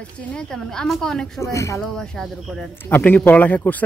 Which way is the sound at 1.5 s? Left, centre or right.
Left.